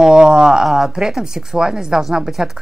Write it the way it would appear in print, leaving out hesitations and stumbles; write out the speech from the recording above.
При этом сексуальность должна быть открыта.